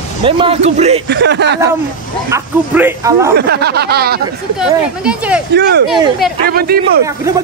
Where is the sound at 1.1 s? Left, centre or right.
Right.